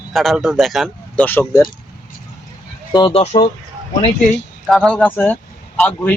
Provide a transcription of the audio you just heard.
কাঁঠালটা দেখান দর্শকদের। তো দর্শক, অনেকেই কাঁঠাল গাছে আগ্রহী।